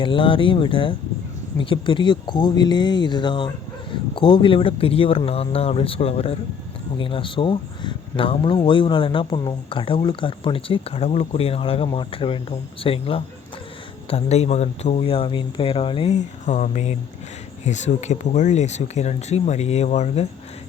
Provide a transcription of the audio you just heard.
எல்லாரையும் விட மிகப்பெரிய கோவிலே இதுதான், கோவிலை விட பெரியவர் நான் தான் அப்படின்னு சொல்ல வர்றாரு. ஓகேங்களா? ஸோ நாமளும் ஓய்வு நாள் என்ன பண்ணணும்? கடவுளுக்கு அர்ப்பணித்து கடவுளுக்குரிய நாளாக மாற்ற வேண்டும். சரிங்களா? தந்தை மகன் தூயாவின் பெயராலே ஆமேன். இயேசுக்கே புகழ், இயேசுக்கே நன்றி. மரியே வாழ்க.